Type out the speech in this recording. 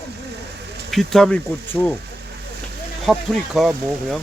비타민 고추, 파프리카 뭐 그냥.